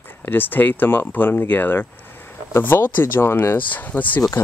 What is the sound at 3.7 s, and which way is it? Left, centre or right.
Speech, left.